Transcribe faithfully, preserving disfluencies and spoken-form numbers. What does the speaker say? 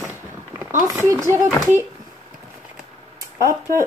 Ensuite, j'ai repris, hop,